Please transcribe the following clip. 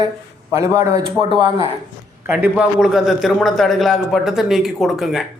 வழிபாடு வச்சு போட்டு வாங்க. கண்டிப்பாக உங்களுக்கு அந்த திருமண தடைகளாகப்பட்டது நீக்கி கொடுக்குங்க.